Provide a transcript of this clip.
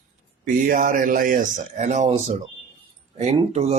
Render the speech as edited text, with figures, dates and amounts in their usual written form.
PRLIS announced in